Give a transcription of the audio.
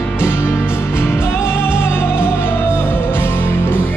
Oh.